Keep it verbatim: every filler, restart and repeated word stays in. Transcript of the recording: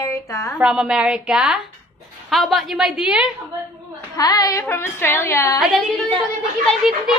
America. From America. How about you, my dear? Hi, from Australia. Ay, dito, dito, dito, hindi kita, hindi, hindi.